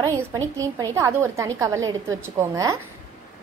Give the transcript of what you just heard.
Use பண்ணி clean பண்ணிவிட்டு அது ஒரு தனி கவரில் எடுத்து வச்சுக்கோங்க.